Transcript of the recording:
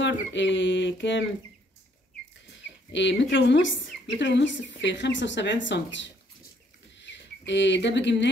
كام؟ متر ونص، متر ونص في 75 سنتي. ده بجمناه.